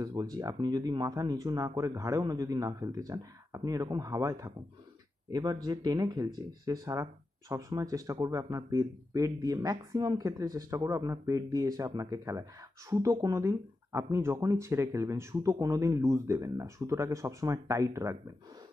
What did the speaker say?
বলছি, আপনি যদি মাথা নিচু না করে ঘাড়েও না যদি না ফেলতে চান, আপনি এরকম হাওয়ায় থাকুন। এবার যে টেনে খেলছে সে সবসময় চেষ্টা করবে আপনার পেট দিয়ে, ম্যাক্সিমাম ক্ষেত্রে চেষ্টা করবে আপনার পেট দিয়ে এসে আপনাকে খেলায়। সুতো কোনো দিন আপনি যখনই ছেড়ে খেলবেন, সুতো কোনো দিন লুজ দেবেন না, সুতোটাকে সবসময় টাইট রাখবেন।